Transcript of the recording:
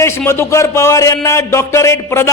मधुकर पवार यांना डॉक्टरेट प्रदान.